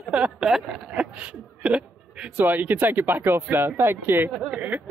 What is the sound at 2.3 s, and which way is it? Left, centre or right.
Speech, right.